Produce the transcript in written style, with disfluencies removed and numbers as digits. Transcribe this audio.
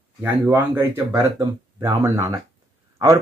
ഞാൻ വിവാഹം കഴിച്ച ഭരത്തും ബ്രാഹ്മണനാണ്. അവർ.